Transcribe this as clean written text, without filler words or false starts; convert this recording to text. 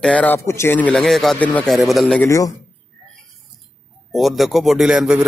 Tyre आपको change मिलेंगे एक आध दिन में कह रहे बदलने के लिए। और देखो बॉडी लाइन पे भी।